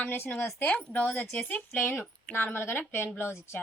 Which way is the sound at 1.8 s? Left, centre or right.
Left.